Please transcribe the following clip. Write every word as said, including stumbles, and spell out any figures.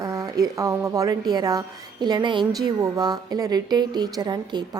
அவங்க வாலண்டியரா, இல்லைன்னா என்ஜிஓவா, இல்லை ரிட்டையர்ட் டீச்சரான்னு கேட்பாங்க.